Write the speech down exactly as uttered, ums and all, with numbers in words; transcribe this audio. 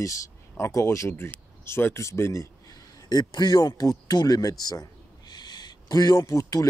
Encore aujourd'hui. Soyez tous bénis. Et prions pour tous les médecins. Prions pour tous les